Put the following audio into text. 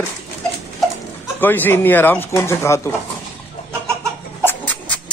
कोई सीन नहीं है, आराम सुकून से खा तू।